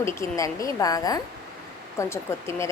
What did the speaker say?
ఉడికిందండి బాగా. కొంచెం కొత్తిమీర.